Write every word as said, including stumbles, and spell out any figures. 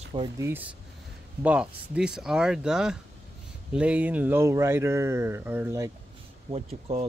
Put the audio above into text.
For this box. These are the Lane Lowrider, or like what you call.